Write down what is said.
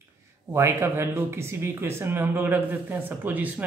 y का value किसी भी इक्वेशन में हम लोग रख देते हैं। सपोज इसमें।